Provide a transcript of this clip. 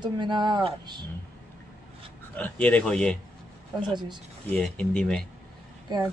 मीनार। ये देखो, ये कौन सा चीज? ये हिंदी में। क्या?